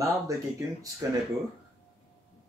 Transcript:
Marde de quelqu'un que tu connais pas.